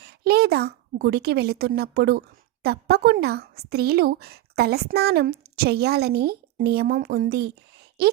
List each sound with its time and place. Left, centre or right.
0.0 s a woman's voice: right